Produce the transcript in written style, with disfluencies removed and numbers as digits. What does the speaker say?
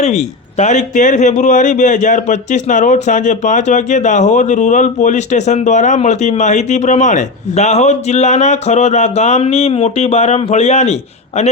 કરવી. તારીખ 13 ફેબ્રુઆરી 2025ના રોજ સાંજે 5 વાગ્યે દાહોદ rural police station દ્વારા મળતી માહિતી પ્રમાણે દાહોદ જિલ્લાના ખરોદા ગામની મોટી બારમ ફળિયાની અને